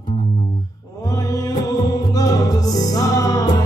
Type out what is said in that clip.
What are you gonna decide?